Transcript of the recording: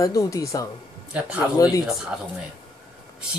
在陆地上在爬虫类叫爬虫类。